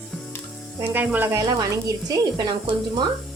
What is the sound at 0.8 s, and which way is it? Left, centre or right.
Speech, right.